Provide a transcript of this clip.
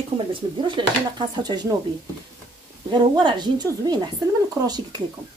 لكم البنات ما ديروش العجينة قاصحة وتعجنوا به، غير هو راه عجينته زوينة أحسن من الكروشي قلت لكم.